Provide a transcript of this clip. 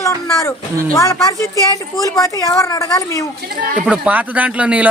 ఉన్నారు. వాళ్ళ పరిస్థితి ఏంటి? కూలిపోతే ఎవరిని అడగాలి మేము? ఇప్పుడు పాత దాంట్లో నీళ్ళు.